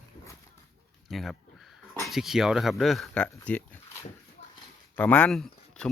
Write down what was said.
นี่ครับ สีเขียวนะครับเด้อ กะสิประมาณ